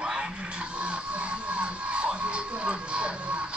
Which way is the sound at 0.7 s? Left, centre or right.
Right.